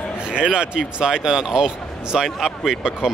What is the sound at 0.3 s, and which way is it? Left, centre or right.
Speech, right.